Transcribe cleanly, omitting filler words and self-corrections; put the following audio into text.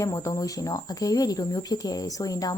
ကိုသုံးလို့ရှိရင်တော့အကယ်၍ဒီလိုမျိုးဖြစ်ခဲ့တယ်ဆိုရင်တောင်။